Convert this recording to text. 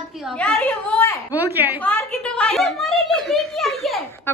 यार ये वो है, वो क्या है? बुखार की दवाई हमारे लिए लेके आई है।